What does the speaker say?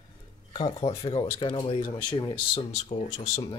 Can't quite figure out what's going on with these. I'm assuming it's sun scorch or something.